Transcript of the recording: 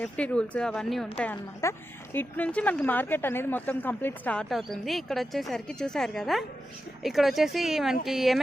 Safety rules అవన్నీ ఉంటాయి అన్నమాట. ఇటు నుంచి మనకి మార్కెట్ అనేది మొత్తం కంప్లీట్ స్టార్ట్ అవుతుంది. ఇక్కడ వచ్చేసరికి చూసారు కదా, ఇక్కడ వచ్చేసి మనకి.